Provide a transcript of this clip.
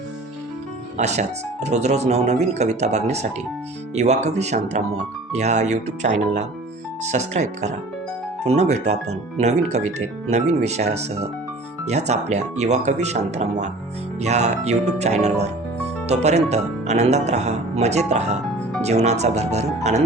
अशाच रोज रोज नवनवीन कविता बघण्यासाठी युवा कवी शांताराम वाघ ह्या यूट्यूब चॅनलला सबस्क्राईब करा. पुन्हा भेटू आपण नवीन कवितेत नवीन विषयासह ह्याच आपल्या युवा कवी शांताराम वाघ ह्या यूट्यूब चॅनलवर. तोपर्यंत आनंदात राहा, मजेत राहा, जीवनाचा भरभरून आनंद.